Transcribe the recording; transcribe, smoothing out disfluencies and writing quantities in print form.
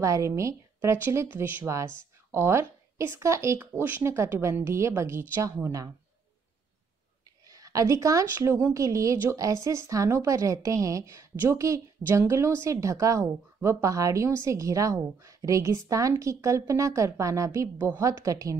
बारे में प्रचलित विश्वास और इसका एक उष्णकटिबंधीय बगीचा होना। अधिकांश लोगों के लिए जो ऐसे स्थानों पर रहते हैं जो कि जंगलों से ढका हो व पहाड़ियों से घिरा हो, रेगिस्तान की कल्पना कर पाना भी बहुत कठिन।